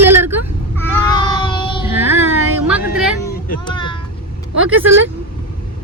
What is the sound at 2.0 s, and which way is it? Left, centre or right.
Speech, centre.